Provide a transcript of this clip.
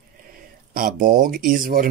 A Bog, izvor